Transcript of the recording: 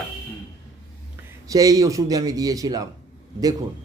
সেই ওষুধ আমি দিয়েছিলাম। দেখুন।